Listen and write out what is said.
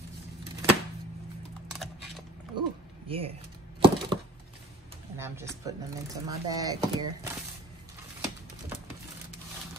Ooh, yeah. And I'm just putting them into my bag here.